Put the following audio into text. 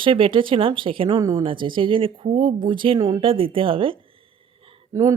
বেটেছিলাম সেখানেও নুন আছে, সেই জন্য খুব বুঝে নুনটা দিতে হবে। নুন।